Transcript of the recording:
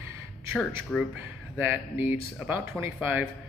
Church group that needs about 25